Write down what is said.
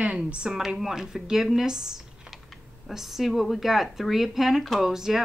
Somebody wanting forgiveness. Let's see what we got. Three of Pentacles. Yeah,